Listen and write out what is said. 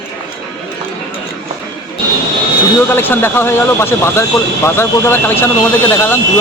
Studio collection দেখা হয়ে গেল, পাশে বাজার কলকাতার কালেকশনও তোমাদেরকে দেখালাম।